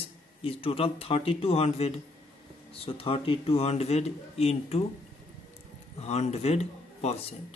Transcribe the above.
Is total 3200. So 3200 into 100%.